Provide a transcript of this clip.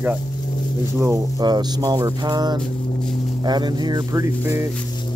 Got these little smaller pine out in here, pretty thick.